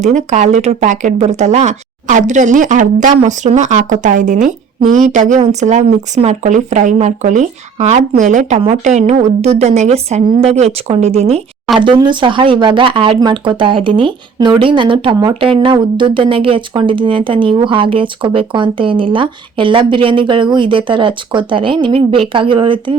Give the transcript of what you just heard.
1/4 litre packet ಬರುತ್ತಲ್ಲ, ಅದರಲ್ಲಿ ಅರ್ಧ ಮೊಸರನ್ನ ಹಾಕೋತಾ ಇದ್ದೀನಿ. ನೀಟಾಗಿ ಒಂದ್ಸಲ ಮಿಕ್ಸ್ ಮಾಡ್ಕೊಳ್ಳಿ, ಫ್ರೈ ಮಾಡ್ಕೊಳ್ಳಿ. ಆದಮೇಲೆ ಟೊಮೊಟೊ ಹಣ್ಣು ಉದ್ದುದ್ದನೆಗೆ ಸಣ್ಣದಾಗಿ ಹೆಚ್ಕೊಂಡಿದ್ದೀನಿ, ಅದನ್ನು ಸಹ ಇವಾಗ ಆ್ಯಡ್ ಮಾಡ್ಕೋತಾ ಇದ್ದೀನಿ. ನೋಡಿ, ನಾನು ಟೊಮೊಟೊ ಹಣ್ಣನ್ನ ಉದ್ದುದ್ದನಾಗೆ ಹೆಚ್ಕೊಂಡಿದ್ದೀನಿ ಅಂತ ನೀವು ಹಾಗೆ ಹೆಚ್ಕೋಬೇಕು ಅಂತ ಏನಿಲ್ಲ. ಎಲ್ಲ ಬಿರಿಯಾನಿಗಳಿಗೂ ಇದೇ ಥರ ಹಚ್ಕೋತಾರೆ. ನಿಮಗೆ ಬೇಕಾಗಿರೋ ರೀತಿ.